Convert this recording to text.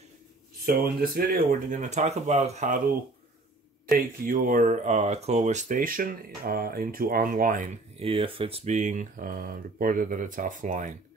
So in this video, we're going to talk about how to take your Clowerstation into online if it's being reported that it's offline.